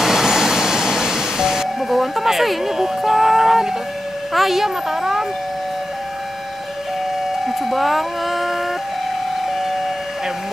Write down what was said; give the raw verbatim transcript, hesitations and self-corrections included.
Bogowonto masa Eh, ini bukan? Mataram gitu. Ah iya, Mataram. Lucu banget. Eh,